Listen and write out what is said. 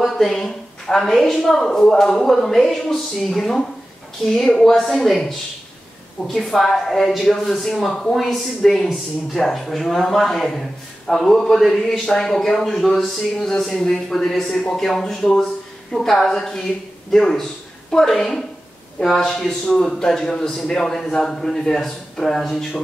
Tem a Lua no mesmo signo que o ascendente. O que faz, é, digamos assim, uma coincidência, entre aspas, não é uma regra. A Lua poderia estar em qualquer um dos 12 signos, o ascendente poderia ser qualquer um dos 12. No caso aqui, deu isso. Porém, eu acho que isso está, digamos assim, bem organizado para o universo, para a gente começar.